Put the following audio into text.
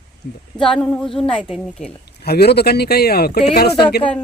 जाणून बुजून नाही त्यांनी केलं. हा विरोधकांनी काही ते कटकारस्थान केलं? विरोधकांनी.